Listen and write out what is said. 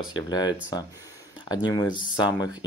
Является одним из самых.